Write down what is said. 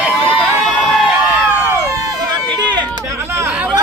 ಇವತ್ತಿಡೀ.